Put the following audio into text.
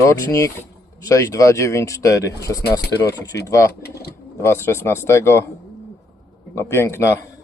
Rocznik 6294, 16 rocznik, czyli 2 z 16. No piękna.